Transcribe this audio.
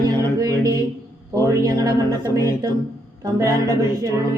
ഞങ്ങൾക്ക് വേണ്ടി ഇപ്പോഴും ഞങ്ങളുടെ മരണസമയത്തും തമ്പുരാനോട് അപേക്ഷിച്ചുകൊള്ളണമേ.